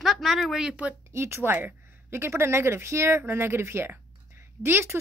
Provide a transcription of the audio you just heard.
Not matter where you put each wire. You can put a negative here or a negative here. These two